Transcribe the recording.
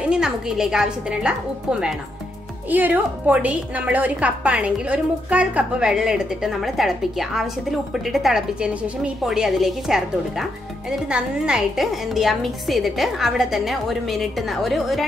ഇനി നമുക്ക് ഇതിലേക്ക് ആവശ്യത്തിനുള്ള ഉപ്പും വേണം. ഈ ഒരു പൊടി നമ്മൾ ഒരു കപ്പാണെങ്കിൽ ഒരു 3/4 കപ്പ് വെള്ളം എടുത്തിട്ട് നമ്മൾ തിളപ്പിക്കുക. ആവശ്യത്തിൽ ഉപ്പിട്ടിട്ട് തിളപ്പിച്ചതിന് ശേഷം ഈ പൊടി അതിലേക്ക് ചേർത്ത് കൊടുക്കുക. എന്നിട്ട് നന്നായിട്ട് എന്ത് ചെയ്യുക, മിക്സ് ചെയ്തിട്ട് അവിടെ തന്നെ ഒരു മിനിറ്റ്, ഒരു